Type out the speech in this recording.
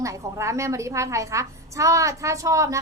ไหนของร้านแม่มะลิผ้าไทยคะถ้าชอบนะ